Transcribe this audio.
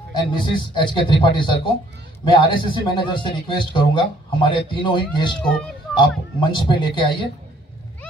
And Mrs HK Tripathi sir को। मैं आरएससीसी manager से रिक्वेस्ट करूंगा, हमारे तीनों ही गेस्ट को आप मंच पे लेके आइए।